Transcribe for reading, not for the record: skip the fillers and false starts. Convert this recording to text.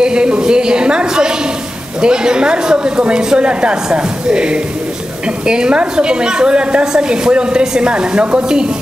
Desde marzo que comenzó la tasa. En marzo comenzó la tasa, que fueron 3 semanas, ¿no, Coti?